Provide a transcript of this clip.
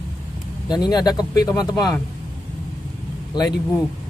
Dan ini ada kepik teman-teman, ladybug.